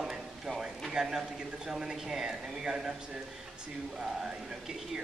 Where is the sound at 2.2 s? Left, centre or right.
Centre.